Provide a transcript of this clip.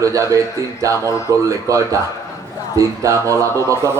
যাবে। তিনটা আমল করলে। কয়টা? তিনটা আমল। আবু বকর।